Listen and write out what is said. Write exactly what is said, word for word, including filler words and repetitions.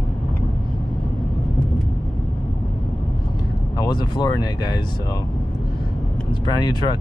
I wasn't flooring it, guys, so it's a brand new truck.